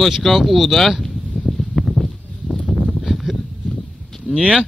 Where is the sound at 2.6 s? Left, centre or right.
Right.